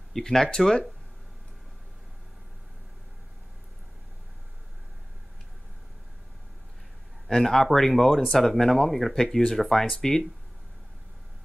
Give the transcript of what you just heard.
You connect to it. And operating mode, instead of minimum, you're going to pick user-defined speed.